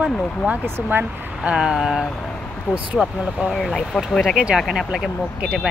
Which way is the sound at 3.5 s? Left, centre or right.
Centre.